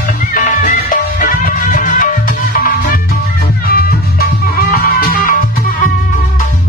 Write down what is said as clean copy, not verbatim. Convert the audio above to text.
(no speech)